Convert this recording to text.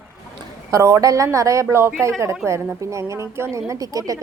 റോഡെല്ലാം നിറയെ ബ്ലോക്കായി കിടക്കുമായിരുന്നു. പിന്നെ എങ്ങനെയൊക്കെയോ നിന്ന് ടിക്കറ്റൊക്കെ.